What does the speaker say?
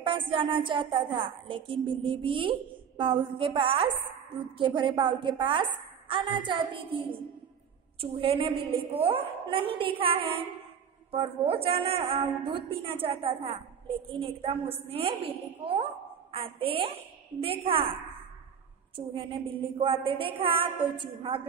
पास जाना चाहता था, लेकिन बिल्ली भी बाउल के पास, दूध के भरे बाउल के पास आना चाहती थी। चूहे ने बिल्ली को नहीं देखा है, पर वो जाना दूध पीना चाहता था, लेकिन एकदम उसने बिल्ली को आते देखा। चूहे ने बिल्ली को आते देखा तो चूहा।